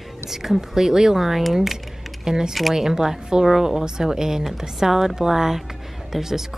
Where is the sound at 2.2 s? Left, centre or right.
Right.